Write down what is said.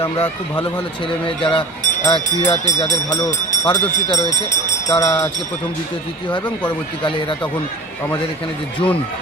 আমরা খুব ভালো ভালো ছেলে মেয়ে যারা ক্রীড়াতে যাদের ভালো পারদর্শিতা রয়েছে, তারা আজকে প্রথম, দ্বিতীয়, তৃতীয় হয় এবং পরবর্তীকালে এরা তখন আমাদের এখানে যে জোন।